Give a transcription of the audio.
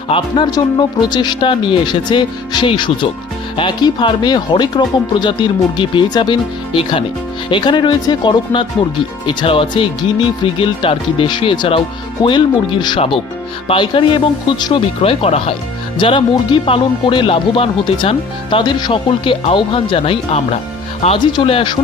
আপনার জন্য প্রচেষ্টা নিয়ে এসেছে সেই সুযোগ। একই ফার্মে হরেক রকম প্রজাতির মুরগি পেয়ে যাবেন এখানে। এখানে রয়েছে করকনাথ মুরগি, এছাড়াও আছে গিনি, ফ্রিগেল, টার্কি দেশি, এছাড়াও কোয়েল মুরগির শাবক। পাইকারি এবং খুচরো বিক্রয় করা হয়। যারা মুরগি পালন করে লাভবান হতে চান তাদের সকলকে আহ্বান জানাই আমরা, আজই চলে আসুন।